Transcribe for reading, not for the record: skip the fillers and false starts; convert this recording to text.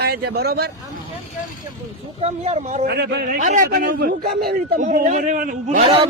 છે, બરોબર? શું કામ યાર મારો? અરે ભાઈ, અરે પણ શું કામ એવી રીતે મારો યાર? બરોબર.